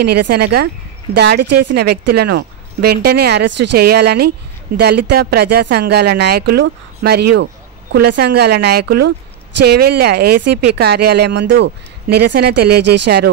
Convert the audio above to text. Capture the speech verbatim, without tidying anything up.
నిరసనగా దాడి చేసిన వ్యక్తులను వెంటనే అరెస్టు చేయాలని దళిత ప్రజా సంఘాల నాయకులు మరియు కుల సంఘాల నాయకులు చేవెళ్ల ఏసీపీ కార్యాలయం ముందు నిరసన తెలియజేశారు.